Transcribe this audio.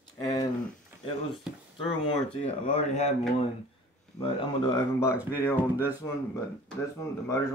And it was through warranty. I've already had one, but I'm gonna do an open box video on this one. But this one, the motor's